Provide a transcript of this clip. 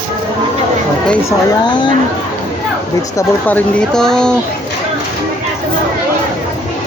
Okay, so ayan. Vegetable pa rin dito.